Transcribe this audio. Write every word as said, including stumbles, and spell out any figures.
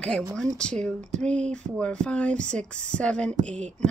Okay, one, two, three, four, five, six, seven, eight, nine.